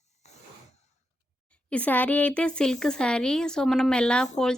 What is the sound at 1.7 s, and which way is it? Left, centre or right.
A woman's voice, centre.